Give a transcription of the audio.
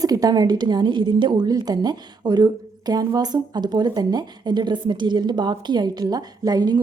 കിട്ടാൻ വേണ്ടിയിട്ട് ഞാൻ ഇതിന്റെ ഉള്ളിൽ തന്നെ ഒരു ക്യാൻവാസും അതുപോലെ തന്നെ എന്റെ ഡ്രസ്സ് മെറ്റീരിയലിന്റെ ബാക്കിയായിട്ടുള്ള ലൈനിങ്ങും.